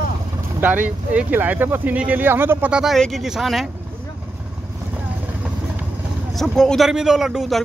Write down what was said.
डारी एक ही लाए थे बस इन्हीं के लिए, हमें तो पता था एक ही किसान है। सबको उधर भी दो लड्डू, उधर।